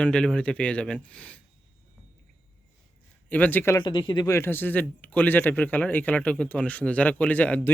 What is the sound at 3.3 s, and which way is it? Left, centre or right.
Speech, left.